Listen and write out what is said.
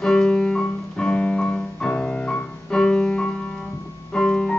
(no speech)